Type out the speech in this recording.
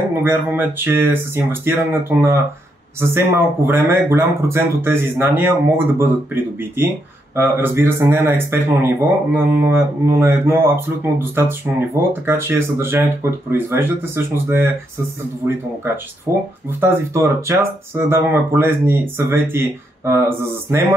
Но вярваме, че с инвестирането на съвсем малко време, голям процент от тези знания могат да бъдат придобити. Разбира се, не на експертно ниво, но на едно абсолютно достатъчно ниво, така че съдържанието, което произвеждате, всъщност да е с задоволително качество. В тази втора част даваме полезни съвети за заснемане.